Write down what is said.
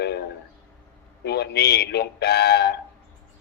งวดนี้หลวงตา